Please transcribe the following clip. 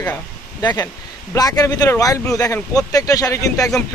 দেখেন ব্ল্যাকের ভিতরে রয়্যাল ব্লু, দেখেন প্রত্যেকটা শাড়ি কিন্তু একদম।